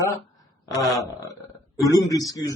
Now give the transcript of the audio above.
ölüm riski.